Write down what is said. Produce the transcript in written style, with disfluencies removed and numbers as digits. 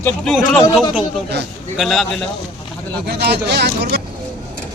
তুমি উঠো না, উঠো উঠো উঠো, গেলা গেলা।